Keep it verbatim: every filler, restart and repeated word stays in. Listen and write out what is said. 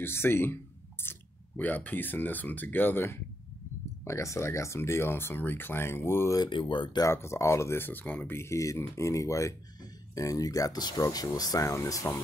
You see, we are piecing this one together. Like I said, I got some deal on some reclaimed wood. It worked out because all of this is gonna be hidden anyway. And you got the structural soundness from the